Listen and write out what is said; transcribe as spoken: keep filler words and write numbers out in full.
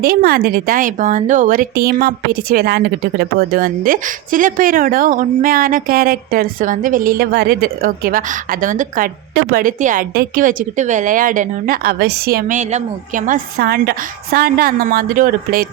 அதே மாதிரி தான் இப்போ வந்து ஒவ்வொரு டீமாக பிரித்து விளையாண்டுக்கிட்டு இருக்கிற போது வந்து சில பேரோட உண்மையான கேரக்டர்ஸ் வந்து வெளியில் வருது, ஓகேவா? அதை வந்து கட்டுப்படுத்தி அடக்கி வச்சுக்கிட்டு விளையாடணும்னு அவசியமே இல்லை. முக்கியமாக சாண்ட்ரா சாண்ட்ரா அந்த மாதிரி ஒரு பிளேயர்.